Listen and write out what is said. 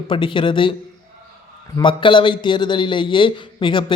படுகிறது. மக்களவைத் தேர்தலிலேயே மிக.